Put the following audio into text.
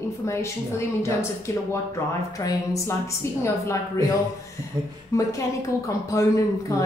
Information for them in terms of kilowatt drivetrains, like speaking of like real mechanical component kind.